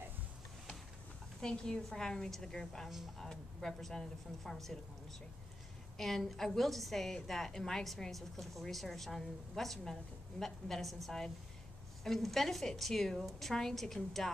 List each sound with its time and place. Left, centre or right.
1.4 s a woman's voice: centre
5.9 s a woman's voice: centre